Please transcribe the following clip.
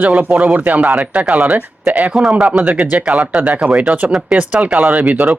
যেগুলো পরবর্তী আমরা আরেকটা কালারে। তো এখন আমরা আপনাদেরকে যে কালারটা দেখাবো এটা হচ্ছে আপনার পেস্টাল কালারের ভিতরে।